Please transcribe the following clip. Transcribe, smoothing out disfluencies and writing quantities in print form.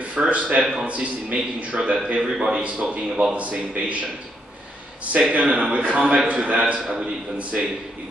The first step consists in making sure that everybody is talking about the same patient. Second, and I will come back to that, I would even say